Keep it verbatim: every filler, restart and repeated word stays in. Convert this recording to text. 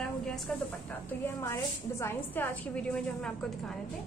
हो गया इसका दुपट्टा। तो ये हमारे डिज़ाइंस थे आज की वीडियो में जो हमें आपको दिखाने थे।